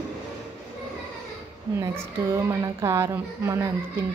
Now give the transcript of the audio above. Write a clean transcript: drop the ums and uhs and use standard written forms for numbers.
Next మన కారం మనం ఎంత.